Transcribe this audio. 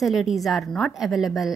Facilities are not available.